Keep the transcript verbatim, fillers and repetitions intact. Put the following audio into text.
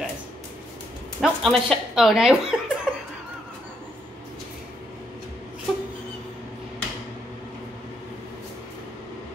Guys. Nope, I'm gonna shut. Oh, now.